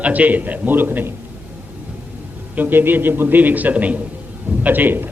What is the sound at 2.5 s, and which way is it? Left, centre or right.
A man's voice, right.